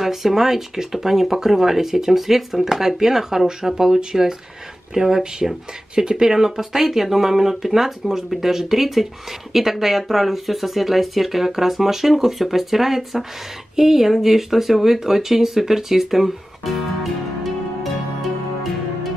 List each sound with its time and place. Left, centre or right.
0.0 s speech: centre